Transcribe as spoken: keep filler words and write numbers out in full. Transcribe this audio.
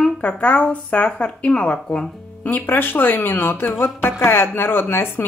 Какао, сахар и молоко. Не прошло и минуты, вот такая однородная смесь.